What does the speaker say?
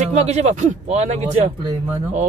Sikma gyud siya ba? Mo na gyud siya. Plema, no? Oh.